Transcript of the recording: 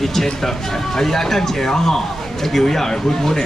1000多，哎呀，等者哦吼，那牛仔会粉粉的。